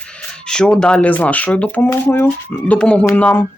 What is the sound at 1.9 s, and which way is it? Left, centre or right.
Speech, left.